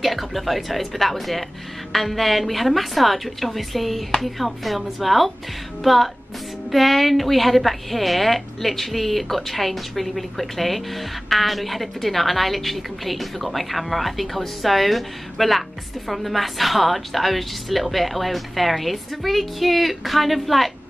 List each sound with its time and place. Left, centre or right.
0.0 s a woman's voice: centre